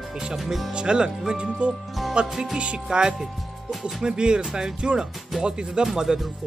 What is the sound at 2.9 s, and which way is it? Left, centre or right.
Speech, right.